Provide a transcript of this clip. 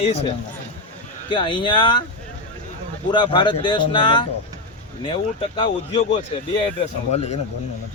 એ છે કે અહીંયા પૂરા ભારત દેશના 90% ઉદ્યોગો છે ડિહાઇડ્રેશન. ભલે એનો ઘરનો નથી.